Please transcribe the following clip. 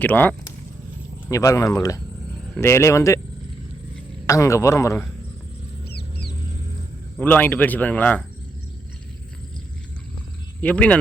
வைக்கிறோம். இங்கே பாருங்க நண்பர்களே, இந்த இலையை வந்து அங்கே போகிறோம் பாருங்க. உள்ளே வாங்கிட்டு போயிடுச்சு பாருங்களா. எப்படி.